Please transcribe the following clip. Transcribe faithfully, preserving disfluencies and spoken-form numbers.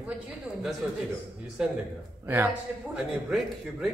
What you doing? That's what you do. You're sending her. Yeah. Actually push And you break, you break.